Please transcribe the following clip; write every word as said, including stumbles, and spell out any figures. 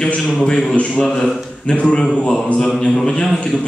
Таким чином, ми виявили, що влада не прореагувала на звернення громадян, які.